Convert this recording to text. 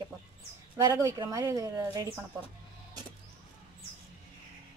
போகிறோம். விறகு வைக்கிற மாதிரி ரெடி பண்ண போகிறோம்.